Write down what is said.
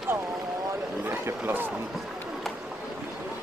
Lekeplassen.